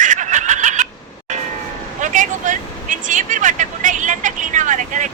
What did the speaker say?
Okay Google, నేను చీపిరి పట్టకుండా ఇల్లంతా క్లీన్ అవ్వాలి కదా.